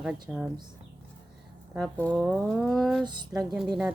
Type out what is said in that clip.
Ka-chubs. Tapos, lagyan din natin.